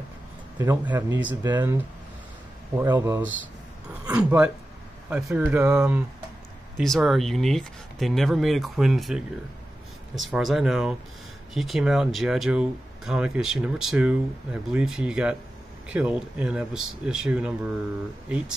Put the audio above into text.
They don't have knees that bend or elbows. But I figured these are unique. They never made a Quinn figure, as far as I know. He came out in G.I. Joe comic issue number 2. I believe he got killed in issue number 18.